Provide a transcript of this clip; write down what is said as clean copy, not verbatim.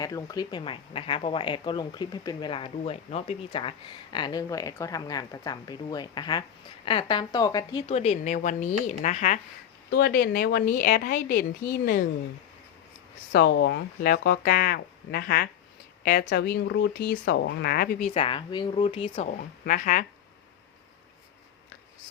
ดลงคลิปใหม่ๆนะคะ เพราะว่าแอดก็ลงคลิปให้เป็นเวลาด้วยเนาะพี่ๆจ๋าเนื่องด้วยแอดก็ทำงานประจำไปด้วยนะคะ ตามต่อกันที่ตัวเด่นในวันนี้นะคะ ตัวเด่นในวันนี้แอดให้เด่นที่ 1 2 แล้วก็ 9 นะคะ แอดจะวิ่งรูดที่ 2 นะพี่ๆจ๋าวิ่งรูดที่ 2 นะคะ